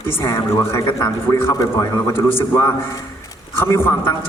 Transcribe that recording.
พี่แซมหรือว่าใครก็ตามที่ฟลุ๊คได้เข้าไปบ่อยๆเราก็จะรู้สึกว่า เขามีความตั้งใจ